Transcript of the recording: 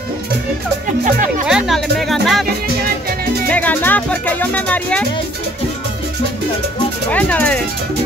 Bueno, me ganás. Me ganás porque yo me mareé. Bueno.